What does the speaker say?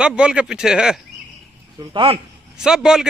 सब बॉल के पीछे है। सुल्तान। सब बॉल।